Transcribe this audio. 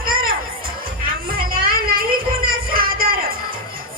आम्हाला नाही कोणाचा आधार.